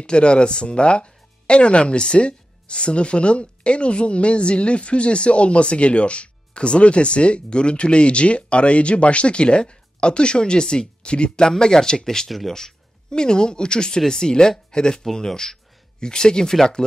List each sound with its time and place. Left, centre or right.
0.0 s speech: left; by 12.3 s centre
12.3 s speech: centre
13.1 s speech: left